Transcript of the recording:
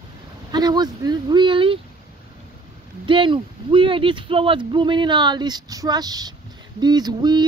And I was really, then where these flowers blooming in all this trash, these weeds.